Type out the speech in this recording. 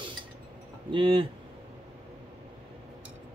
Yeah.